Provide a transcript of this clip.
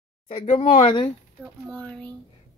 Say good morning. Good morning.